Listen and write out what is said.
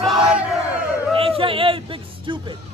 AKA Big Stupid.